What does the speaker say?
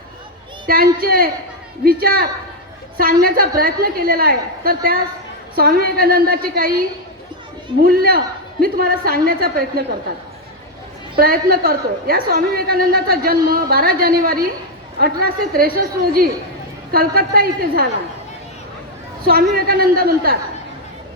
त्यांचे विचार सांगण्याचा प्रयत्न केलेला आहे. तर त्या स्वामी विवेकानंदाचे काही मूल्य मी तुम्हाला सांगण्याचा प्रयत्न करतो. या स्वामी विवेकानंदाचा जन्म 12 जानेवारी 1863 रोजी कलकत्ता इथे झाला. स्वामी विवेकानंद म्हणतात.